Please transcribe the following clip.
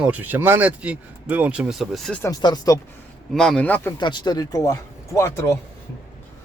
Oczywiście manetki, wyłączymy sobie system start-stop. Mamy napęd na 4 koła, quattro.